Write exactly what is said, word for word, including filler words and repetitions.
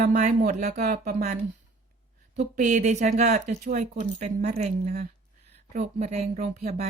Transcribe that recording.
ไม้หมดแล้วก็ประมาณ ทุกปีดิฉันก็จะช่วยคนเป็นมะเร็งนะคะ โรคมะเร็งโรงพยาบาล